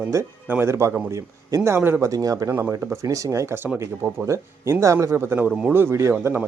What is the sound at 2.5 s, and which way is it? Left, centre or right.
A man's voice, right.